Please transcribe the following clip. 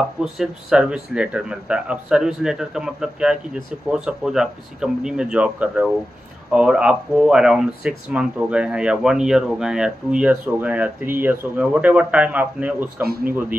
आपको सिर्फ service letter मिलता है। अब सर्विस लेटर का मतलब क्या है कि जैसे फॉर सपोज आप किसी कंपनी में जॉब कर रहे हो और आपको अराउंड 6 मंथ हो गए हैं या 1 ईयर हो गए हैं या 2 इयर्स हो गए हैं या 3 इयर्स हो गए हैं, what ever time आपने उस कंपनी को।